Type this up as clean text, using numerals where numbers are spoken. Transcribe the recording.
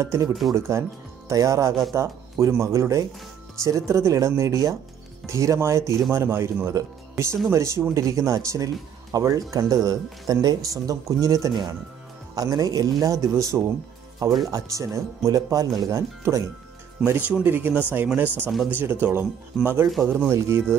ത്തിന് വിട്ടുകൊടുക്കാൻ തയ്യാറാകാത്ത ഒരു മകളുടെ ചരിത്രത്തിൽ ഇടം നേടിയ ധീരമായ തീരുമാനമായിരുന്നു അത്. വിശന്നു മരിച്ചുകൊണ്ടിരിക്കുന്ന അച്ഛനിൽ അവൾ കണ്ടത് തന്റെ സ്വന്തം കുഞ്ഞിനെ തന്നെയാണ്. അങ്ങനെ എല്ലാ ദിവസവും അവൾ അച്ഛന് മുലപ്പാൽ നൽകാൻ തുടങ്ങി. മരിച്ചുകൊണ്ടിരിക്കുന്ന സൈമണെ സംബന്ധിച്ചിടത്തോളം മകൾ പകർന്നു നൽകിയത്.